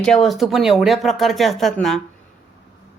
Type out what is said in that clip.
वस्तू पण एवढ्या प्रकारच्या असतात ना.